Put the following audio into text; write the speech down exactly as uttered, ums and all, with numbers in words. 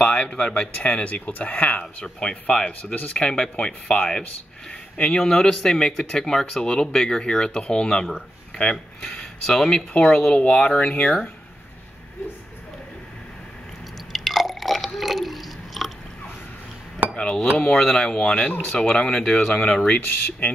five divided by ten is equal to halves, or point five. So this is counting by point fives. And you'll notice they make the tick marks a little bigger here at the whole number, okay? So let me pour a little water in here. I've got a little more than I wanted, so what I'm gonna do is I'm gonna reach in.